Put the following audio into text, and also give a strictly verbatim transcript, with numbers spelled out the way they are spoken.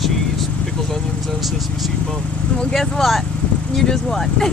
Cheese, pickles, onions, on a sesame seed bun. Well, guess what? You just won.